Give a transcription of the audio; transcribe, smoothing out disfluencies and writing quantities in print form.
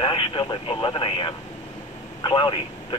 Asheville at 11 a.m. Cloudy. The